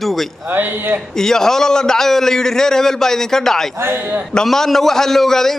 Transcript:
Duugay iyo xoolo la dhacay oo la yidhi reer hebel baa idinka dhacay. Dhammaanna waxaa la ogaaday.